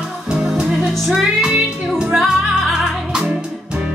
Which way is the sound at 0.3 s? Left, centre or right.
Centre.